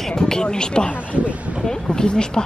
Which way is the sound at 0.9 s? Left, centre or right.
Left.